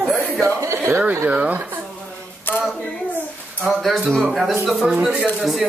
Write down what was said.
There you go. There we go. There's the move. Now this is the first move you guys are going to see.